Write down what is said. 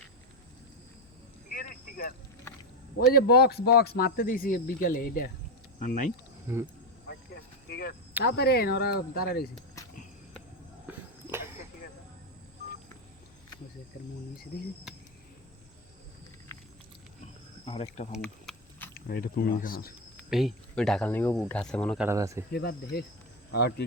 ওই যে box box মারতে দিছি বিকালে এটা। আর নাই। তাড়াতাড়ি আইন, ওরা দাঁড়া রয়েছে। মন হয়েছে দেখি। আর একটা ভাবো। এটা তুমি খাও। এই ওই ঢাকাল নাকি গাছে মনে কাটা আছে। এবার দে। আর কি?